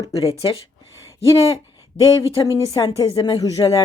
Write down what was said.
Üretir. Yine D vitamini sentezleme hücreler.